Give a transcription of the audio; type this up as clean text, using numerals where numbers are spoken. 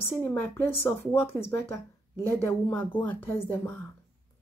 Seeing in my place of work is better. Let the woman go and test them out.